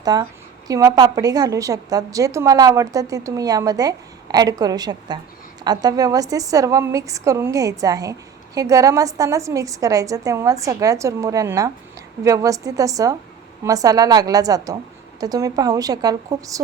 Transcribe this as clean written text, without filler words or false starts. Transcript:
किंवा पापडी घालू शकतात. जे तुम्हाला आवडतं ते तुम्ही यामध्ये ॲड करू शकता. आता व्यवस्थित सर्व मिक्स करून घ्यायचं आहे. हे गरम असतानाच मिक्स करायचं, तेव्हाच सगळ्या चुरमुऱ्यांना व्यवस्थित असं मसाला लागला जातो. तर तुम्ही पाहू शकाल, खूप.